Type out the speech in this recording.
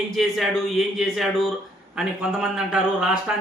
ఏం చేశాడు, ఏం చేశాడు అని కొంతమంది అంటారు. రాష్ట్రాన్ని.